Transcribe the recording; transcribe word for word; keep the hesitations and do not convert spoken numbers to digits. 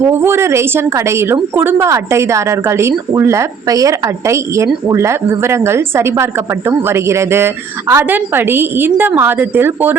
ஒவ்வொரு ரேஷன் கடையிலும் குடும்ப அட்டைதாரர்களின் உள்ள பெயர், அட்டை எண் உள்ள விவரங்கள் சரிபார்க்கப்பட்டும் வருகிறது. அதன்படி இந்த மாதத்தில் பொருள்.